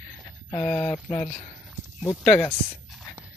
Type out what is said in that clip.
আপনার ভুট্টা গাছ।